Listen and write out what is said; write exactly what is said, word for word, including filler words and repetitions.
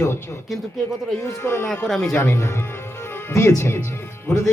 কিন্তু কে কতটা ইউজ করে না করে আমি জানি না। দিয়েছেন গুরুদেব।